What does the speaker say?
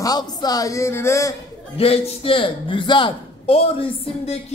Hafsa yerine geçti. Güzel. O resimdeki